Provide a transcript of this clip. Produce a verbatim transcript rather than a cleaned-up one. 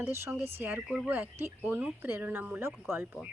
আপনাদের সঙ্গে শেয়ার করব একটি অনুপ্রেরণামূলক গল্প।